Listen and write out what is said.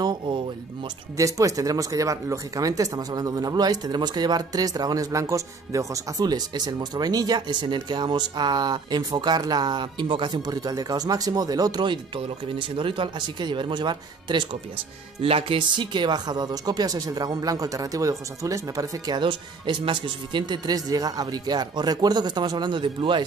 O el monstruo. Después tendremos que llevar, lógicamente, estamos hablando de una Blue Eyes, tendremos que llevar tres dragones blancos de ojos azules. Es el monstruo vainilla, es en el que vamos a enfocar la invocación por ritual de caos máximo del otro y todo lo que viene siendo ritual, así que deberemos llevar tres copias. La que sí que he bajado a dos copias es el dragón blanco alternativo de ojos azules, me parece que a dos es más que suficiente, tres llega a briquear. Os recuerdo que estamos hablando de Blue Eyes.